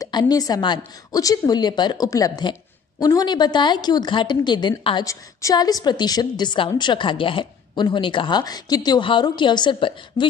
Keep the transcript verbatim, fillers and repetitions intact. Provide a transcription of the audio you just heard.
अन्य सामान उचित मूल्य पर उपलब्ध हैं। उन्होंने बताया कि उद्घाटन के दिन आज चालीस प्रतिशत डिस्काउंट रखा गया है। उन्होंने कहा कि त्योहारों के अवसर पर।